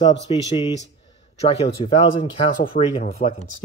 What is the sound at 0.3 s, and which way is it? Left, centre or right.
Speech, centre.